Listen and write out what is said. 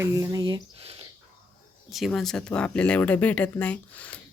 नाही आहे. जीवनसत्व आपल्याला एवढं भेटत नाही.